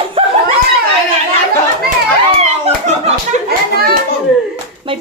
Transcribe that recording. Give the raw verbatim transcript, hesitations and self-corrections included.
Ayan na. May